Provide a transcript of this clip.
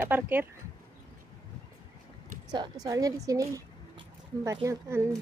Parkir. Soalnya di sini tempatnya kan.